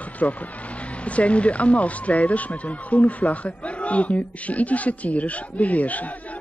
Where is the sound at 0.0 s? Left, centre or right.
Left.